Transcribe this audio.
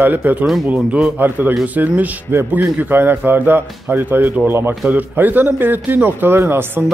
Petrolün bulunduğu haritada gösterilmiş ve bugünkü kaynaklarda haritayı doğrulamaktadır. Haritanın belirttiği noktaların aslında